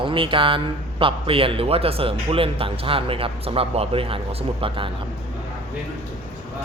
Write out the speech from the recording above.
มีการปรับเปลี่ยนหรือว่าจะเสริมผู้เล่นต่างชาติไหมครับสำหรับบอร์ดบริหารของสมุทรปราการครับ